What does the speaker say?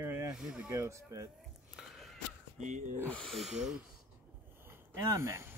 Yeah, he's a ghost, but he is a ghost. And I'm Matt.